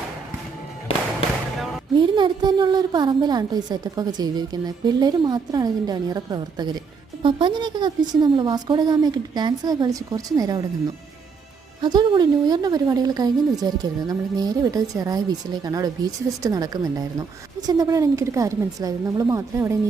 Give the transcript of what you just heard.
വീടിനടുത്ത് തന്നെയുള്ള ഒരു പറമ്പിലാണ് കേട്ടോ ഈ സെറ്റപ്പൊക്കെ ചെയ്തിരിക്കുന്നത്. പിള്ളേർ മാത്രമാണ് ഇതിന്റെ അണിയറ പ്രവർത്തകർ. പപ്പാഞ്ഞിനെയൊക്കെ കത്തിച്ച് നമ്മൾ വാസ്കോഡഗാമയൊക്കെ ഇട്ട് ഡാൻസൊക്കെ കളിച്ച് കുറച്ച് നേരം അവിടെ നിന്നു. അതോടുകൂടി ന്യൂ ഇയറിന്റെ പരിപാടികൾ കഴിഞ്ഞെന്ന് വിചാരിക്കരുത്. നമ്മൾ നേരെ വിട്ടത് ചെറായി ബീച്ചിലേക്കാണ്. അവിടെ ബീച്ച് ഫെസ്റ്റ് നടക്കുന്നുണ്ടായിരുന്നു. ചെന്നപ്പോഴാണ് എനിക്കൊരു കാര്യം മനസ്സിലായത്, നമ്മൾ മാത്രമേ അവിടെ ഇനി